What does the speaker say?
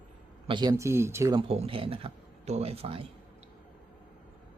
มาเชื่อมที่ชื่อลำโพงแทนนะครับ ตัว Wi-Fi.